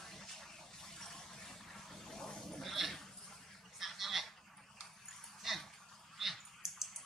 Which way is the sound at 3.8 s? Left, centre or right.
Centre.